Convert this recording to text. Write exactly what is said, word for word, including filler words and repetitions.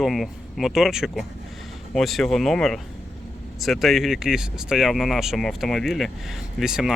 Цьому моторчику. Ось його номер. Це той, який стояв на нашому автомобілі. вісімнадцять.